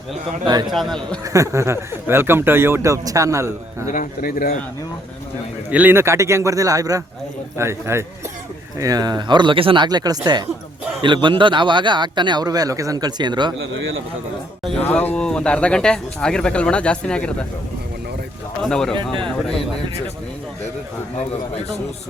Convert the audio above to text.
Welcome to YouTube channel. ಎಲ್ಲಿ ಇನ್ನೂ ಕಾಟಿಗೆ ಹೆಂಗೆ ಬರ್ದಿಲ್ಲ? Hi bro, hi hi. ಅವ್ರ ಲೊಕೇಶನ್ ಆಗಲೇ ಕಳಿಸ್ದೆ. ಇಲ್ಲಿಗೆ ಬಂದು ನಾವು ಆಗ ಆಗ್ತಾನೆ ಅವ್ರುವೆ ಲೊಕೇಶನ್ ಕಳಿಸಿ ಅಂದರು. ನಾವು ಒಂದು ಅರ್ಧ ಗಂಟೆ ಆಗಿರ್ಬೇಕಲ್ವಣ? ಜಾಸ್ತಿನೇ ಆಗಿರೋದ? 1 ಅವರು, ಹಾಂ, 1 ಅವರ್.